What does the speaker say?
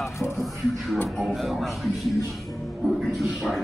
But the future of both our species will be decided.